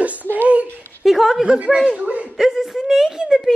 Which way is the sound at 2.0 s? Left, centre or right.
Right.